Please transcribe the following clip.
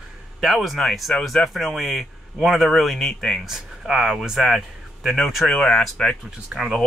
That was nice. That was definitely one of the really neat things, was that the no trailer aspect, which is kind of the whole